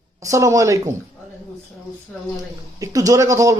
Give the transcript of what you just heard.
আসসালামু আলাইকুম। ওয়ালাইকুম আসসালাম, আসসালামু আলাইকুম। একটু জোরে কথা বলবেন।